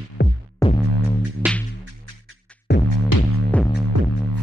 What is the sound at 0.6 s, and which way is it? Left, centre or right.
Music, centre.